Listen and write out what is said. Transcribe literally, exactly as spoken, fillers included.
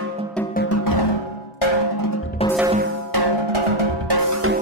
(no speech)